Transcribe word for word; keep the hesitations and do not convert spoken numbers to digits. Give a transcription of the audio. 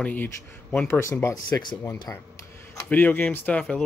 each. One person bought six at one time. Video game stuff, a little.